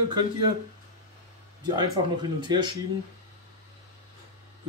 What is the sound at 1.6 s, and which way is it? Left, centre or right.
Speech, centre.